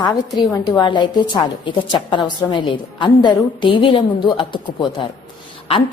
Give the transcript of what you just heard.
సావిత్రి వంటి వాళ్ళైతే చాలు, ఇక చెప్పనవసరమే లేదు. అందరూ టీవీల ముందు అతుక్కుపోతారు.